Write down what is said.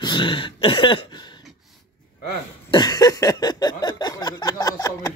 Anda. Anda que depois aqui nós só.